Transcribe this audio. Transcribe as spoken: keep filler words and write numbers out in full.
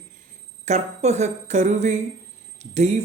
கற்பகக் கருவே தெய்வ.